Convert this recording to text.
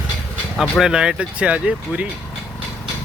આપણે નાઇટ જ છે આજે પૂરી.